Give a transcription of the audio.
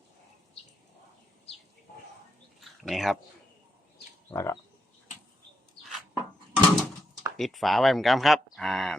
นี่ครับ แล้วก็ ปิดฝาไว้เหมือนกันครับ